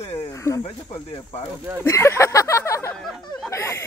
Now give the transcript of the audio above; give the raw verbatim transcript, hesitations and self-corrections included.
La fecha para el día de pago.